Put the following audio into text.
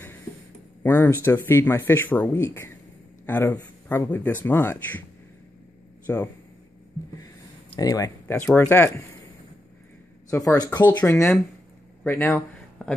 worms to feed my fish for a week out of probably this much. So anyway, that's where I was at. So far as culturing them, right now,